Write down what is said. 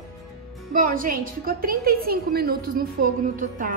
Bom, gente, ficou 35 minutos no fogo no total.